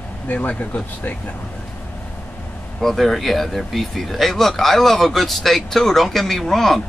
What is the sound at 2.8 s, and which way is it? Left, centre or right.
Speech, centre.